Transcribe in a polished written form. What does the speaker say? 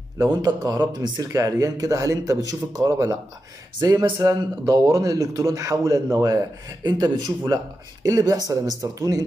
لو انت اتكهربت من سلك عريان كده، هل انت بتشوف الكهرباء؟ لا. زي مثلا دوران الالكترون حول النواة، انت بتشوفه؟ لا. إيه اللي بيحصل يا مستر توني؟